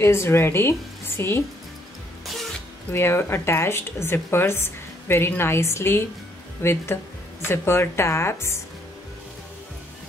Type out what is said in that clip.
Is ready. See, we have attached zippers very nicely with zipper tabs.